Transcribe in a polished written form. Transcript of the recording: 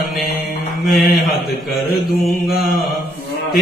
में हद कर दूंगा।